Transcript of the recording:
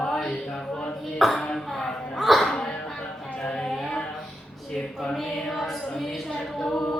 อีกคนที่ท่านปรารถนาและตั้งใจแล้ว ขิปปะเมวะ สะมิชฌะตุ